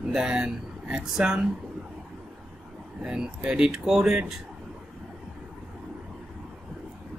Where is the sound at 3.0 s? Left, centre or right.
Centre.